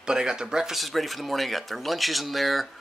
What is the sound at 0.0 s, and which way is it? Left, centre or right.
Speech, centre.